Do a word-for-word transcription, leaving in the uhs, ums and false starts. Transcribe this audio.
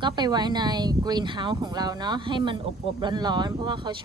ก็ไปไว้ใน greenhouse ของเราเนาะให้มันอบๆร้อนๆ เพราะว่าเขา